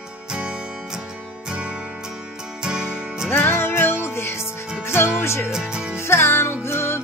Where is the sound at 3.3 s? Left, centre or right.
Left.